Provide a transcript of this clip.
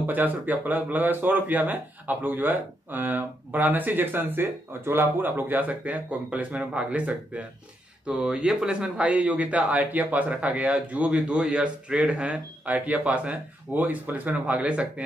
50 रुपया प्लस लगभग 100 रुपया में आप लोग जो है वाराणसी जंक्शन से चोलापुर आप लोग जा सकते हैं, प्लेसमेंट में भाग ले सकते हैं। तो ये प्लेसमेंट भाई योग्यता ITI पास रखा गया, जो भी 2 इयर्स ट्रेड हैं, ITI पास हैं, वो इस प्लेसमेंट में भाग ले सकते हैं।